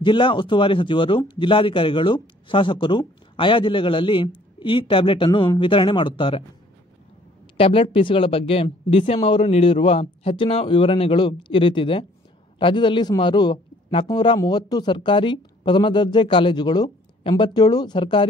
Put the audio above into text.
ಜಿಲ್ಲಾ ಉಸ್ತುವಾರಿ ಸಚಿವರು, ಜಿಲ್ಲಾಧಿಕಾರಿಗಳು, ಶಾಸಕರು ಆಯಾ ಜಿಲ್ಲೆಗಳಲ್ಲಿ ಈ ಟ್ಯಾಬ್ಲೆಟನ್ನು ವಿತರಣೆ ಮಾಡುತ್ತಾರೆ. ಟ್ಯಾಬ್ಲೆಟ್ ಪಿಸಿಗಳ ಬಗ್ಗೆ DCM ಅವರು ನೀಡಿರುವ ಹೆಚ್ಚಿನ ವಿವರಣೆಗಳು ಈ ರೀತಿ ಇದೆ. ರಾಜ್ಯದಲ್ಲಿ ಸುಮಾರು 430 ಸರ್ಕಾರಿ ಪ್ರಥಮ ದರ್ಜೆ ಕಾಲೇಜುಗಳು, 87 ಸರ್ಕಾರಿ.